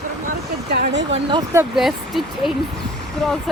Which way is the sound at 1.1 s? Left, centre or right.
Centre.